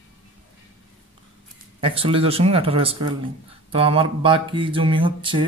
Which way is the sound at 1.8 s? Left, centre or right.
Centre.